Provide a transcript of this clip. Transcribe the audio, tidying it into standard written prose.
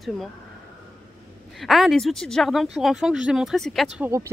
Ah, les outils de jardin pour enfants que je vous ai montré, c'est 4 € pièce.